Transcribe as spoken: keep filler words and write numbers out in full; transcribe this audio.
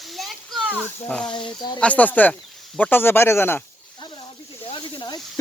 হ্যাঁ। আস্তে আস্তে, বটটা যে বাইরে যায় না।